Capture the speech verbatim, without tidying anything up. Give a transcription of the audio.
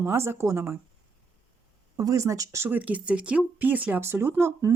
Законами. Визнач швидкість цих тіл після абсолютно.